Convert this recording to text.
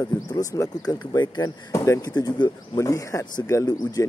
Kita terus melakukan kebaikan dan kita juga melihat segala ujian.